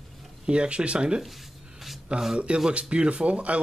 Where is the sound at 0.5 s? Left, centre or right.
Right.